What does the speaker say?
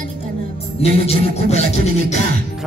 Ni mji mkubwa lakini ni kaa.